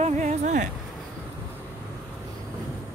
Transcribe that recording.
Isn't it?